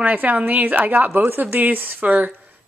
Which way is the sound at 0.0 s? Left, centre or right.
Right.